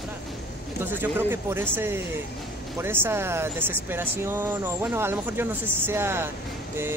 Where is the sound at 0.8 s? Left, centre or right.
Centre.